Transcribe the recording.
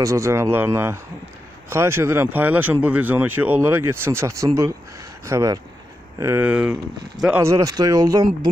Cənablarına xahiş edirəm, paylaşın bu videonu ki, onlara getsin, çatsın bu xəbər. Və Azəravtoyoldan.